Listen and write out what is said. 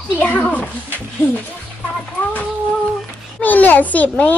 เสียว มีเหรียญ10ไหม